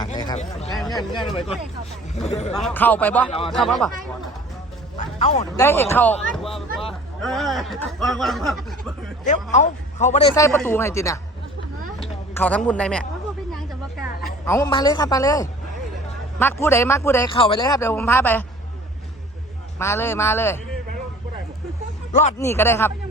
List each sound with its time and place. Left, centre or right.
0.0 s a sound: centre
1.1 s a man's voice: centre
2.6 s speech: centre
4.9 s music: centre
5.5 s speech: centre
9.2 s speech: left
12.3 s speech: centre
14.1 s a sound: left
14.4 s speech: centre
19.8 s speech: centre
22.4 s speech: centre